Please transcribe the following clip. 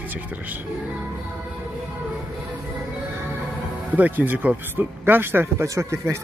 Çəkdirir. Bu da ikinci korpusdur. Qarşı tərəfə də çox getmək.